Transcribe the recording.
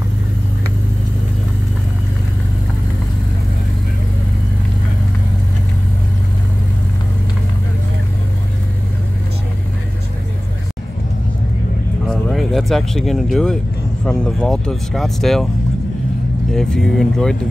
All right, that's actually going to do it from the Vault of Scottsdale. If you enjoyed the